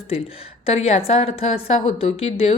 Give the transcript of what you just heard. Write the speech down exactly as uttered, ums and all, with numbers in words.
असतील तर याचा अर्थ असा होतो की देव.